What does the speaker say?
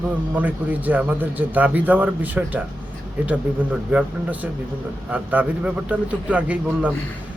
মনে করি যে আমাদের যে দাবি দেওয়ার বিষয়টা, এটা বিভিন্ন ডিপার্টমেন্ট আছে বিভিন্ন। আর দাবির ব্যাপারটা আমি তো একটু আগেই বললাম।